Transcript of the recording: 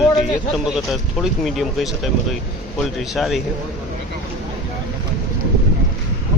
એક નંબર કરતાં થોડીક મીડિયમ કહી શકાય, કઈ ક્વોલિટી સારી છે.